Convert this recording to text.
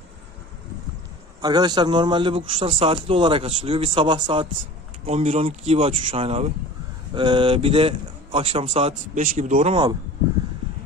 Arkadaşlar normalde bu kuşlar saatli olarak açılıyor. Bir sabah saat 11-12 gibi açıyor Şahin abi. Bir de akşam saat 5 gibi, doğru mu abi?